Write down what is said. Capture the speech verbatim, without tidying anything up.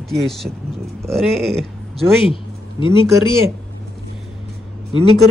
ये इससे। अरे जोई नीनी कर रही है, नीनी कर।